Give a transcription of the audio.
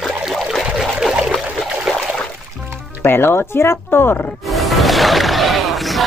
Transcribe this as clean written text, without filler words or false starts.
Velociraptor.